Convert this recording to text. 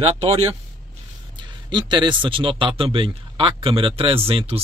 Giratória. Interessante notar também a câmera 360.